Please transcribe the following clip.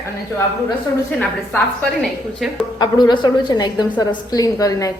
અને જો આપણું રસોડું છે ને આપણે સાફ કરી નાખ્યું છે. આપણું રસોડું છે ને એકદમ સરસ ક્લીન કરી નાખ્યું.